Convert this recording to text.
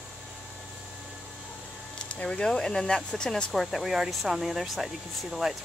There we go. And then that's the tennis court that we already saw on the other side. You can see the lights.